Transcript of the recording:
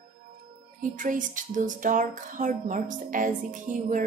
He traced those dark, hard marks as if he were